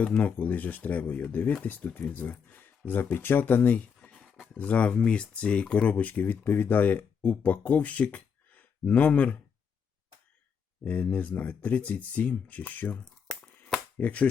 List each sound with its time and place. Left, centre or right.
0.2 s speech: left
2.5 s speech: left
10.8 s speech: left
14.0 s speech: left